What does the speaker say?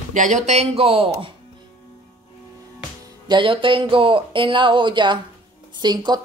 Ya yo tengo en la olla 5